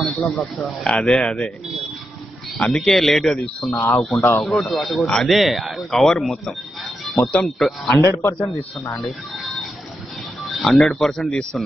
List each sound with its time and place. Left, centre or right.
0.0 s speech: centre
2.7 s speech: centre
5.0 s speech: centre
5.3 s speech: centre
7.4 s speech: centre
8.0 s a man's voice: left
10.4 s speech: centre